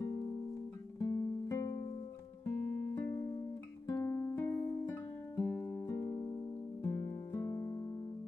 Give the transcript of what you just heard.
(no speech)